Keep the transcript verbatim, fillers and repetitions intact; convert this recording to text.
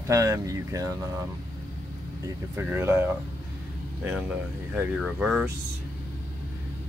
Time you can um, you can figure it out. And uh, you have your reverse.